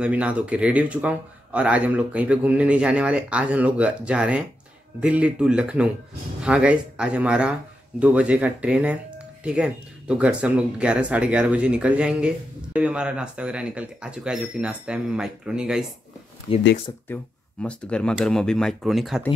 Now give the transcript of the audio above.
मैं भी नहा धो के रेडी हो चुका हूँ और आज हम लोग कहीं पे घूमने नहीं जाने वाले। आज हम लोग जा रहे हैं दिल्ली टू लखनऊ। हाँ गाइस, आज हमारा 2 बजे का ट्रेन है, ठीक है। तो घर से हम लोग 11 साढ़े 11 बजे निकल जाएंगे। अभी हमारा नाश्ता वगैरह निकल के आ चुका है, जो कि नाश्ता है माइक्रोनी गाइस, ये देख सकते हो, मस्त गर्मा गर्म अभी माइक्रोनी खाते हैं।